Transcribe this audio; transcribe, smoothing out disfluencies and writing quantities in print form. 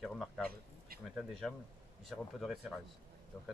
Qui est remarquable, parce que maintenant des gens, ils servent un peu de référence. Donc.